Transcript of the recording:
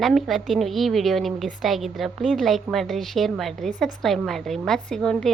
ನಮ್ಮ ಇವತ್ತಿನ ಈ ವಿಡಿಯೋ ನಿಮ್ಗೆ ಇಷ್ಟ ಆಗಿದ್ರೆ ಪ್ಲೀಸ್ ಲೈಕ್ ಮಾಡಿರಿ, ಶೇರ್ ಮಾಡಿರಿ, ಸಬ್ಸ್ಕ್ರೈಬ್ ಮಾಡಿರಿ. ಮತ್ತೆ ಸಿಗೋಣ್ರಿ.